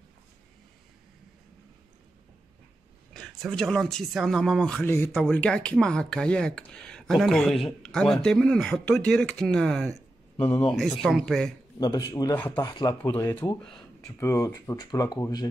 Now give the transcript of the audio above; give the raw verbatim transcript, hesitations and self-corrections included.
Ça veut dire l'anti-cernes normalement نخليه يطول كاع كيما هكا ياك؟ أنا نحط أنا دائما نحطو direct. Non, non, non. Estomper. ما باش ولا حطها تحت la poudre et tout, tu peux tu peux tu peux la corriger.